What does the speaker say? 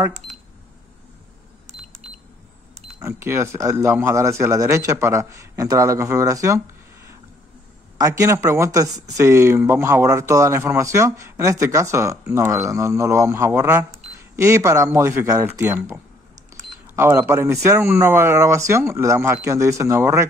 Aquí le vamos a dar hacia la derecha para entrar a la configuración. Aquí nos pregunta si vamos a borrar toda la información. En este caso no, ¿verdad? No, no lo vamos a borrar. Y para modificar el tiempo. Ahora, para iniciar una nueva grabación, le damos aquí donde dice nuevo récord.